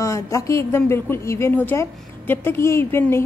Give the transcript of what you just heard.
ताकि एकदम बिल्कुल इवन हो जाए। जब तक ये इवन नहीं।